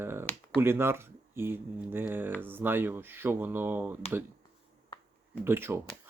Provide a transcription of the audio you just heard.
кулінар і не знаю, що воно до чого.